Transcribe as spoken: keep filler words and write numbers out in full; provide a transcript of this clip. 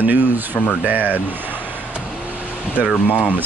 News from her dad that her mom is.